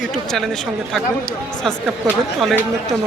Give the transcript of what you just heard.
YouTube চ্যানেলের সঙ্গে থাকবেন, সাবস্ক্রাইব করবেন, তাহলে নিত্য।